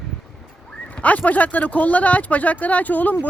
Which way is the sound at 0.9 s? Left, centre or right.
Left.